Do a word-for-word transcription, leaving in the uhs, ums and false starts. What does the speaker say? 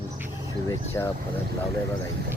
शुभेच्छा फलक लावलाय बघा इथं.